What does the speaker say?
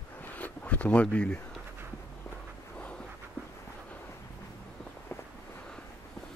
Автомобили.